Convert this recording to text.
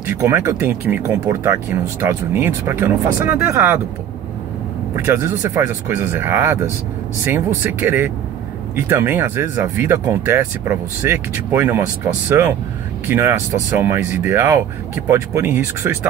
De como é que eu tenho que me comportar aqui nos Estados Unidos para que eu não faça nada errado, pô. Porque às vezes você faz as coisas erradas sem você querer. E também, às vezes, a vida acontece para você que te põe numa situação que não é a situação mais ideal, que pode pôr em risco seu status.